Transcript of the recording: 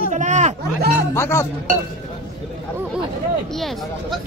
Yes.